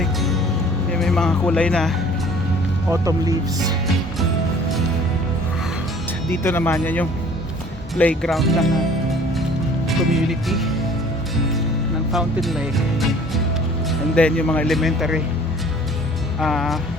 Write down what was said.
May mga kulay na autumn leaves. Dito naman yan yung playground ng community ng Fountain Lake. And then yung mga elementary.